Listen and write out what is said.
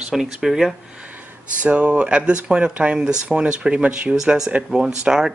Sony Xperia. So at this point of time, this phone is pretty much useless. It won't start.